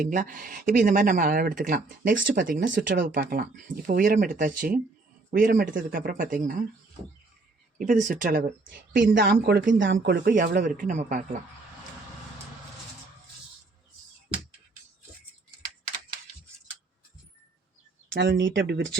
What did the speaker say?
சரிங்களா? இப்போ இந்த மாதிரி நம்ம அளவு எடுத்துக்கலாம். நெக்ஸ்ட்டு பார்த்திங்கன்னா சுற்றளவு பார்க்கலாம். இப்போ உயரம் எடுத்தாச்சு. உயரம் எடுத்ததுக்கப்புறம் பார்த்திங்கன்னா இப்போ இது சுற்றளவு. இப்போ இந்த ஆம்கோலுக்கும் இந்த ஆம்கோலுக்கும் எவ்வளோ இருக்குன்னு நம்ம பார்க்கலாம். நல்லா நீட்டாக அப்படி விரிச்சு.